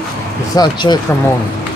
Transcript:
I sad čekamo.